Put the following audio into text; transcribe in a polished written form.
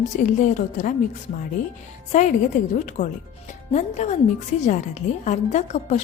ಇಲ್ಲದೆ ಇರೋ ಥರ ಮಿಕ್ಸ್ ಮಾಡಿ ಸೈಡ್ಗೆ ತೆಗೆದು ಇಟ್ಕೊಳ್ಳಿ. ನಂತರ ಒಂದು ಮಿಕ್ಸಿ ಜಾರಲ್ಲಿ ಅರ್ಧ ಕಪ್ಪಷ್ಟು.